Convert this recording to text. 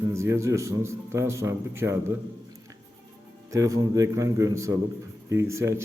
Yazıyorsunuz. Daha sonra bu kağıdı telefonunuzda ekran görüntüsü alıp bilgisayar